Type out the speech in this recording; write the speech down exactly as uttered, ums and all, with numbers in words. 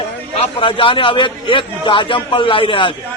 આ પ્રજાને હવે એક જાજમ પર લાવી રહ્યા છે.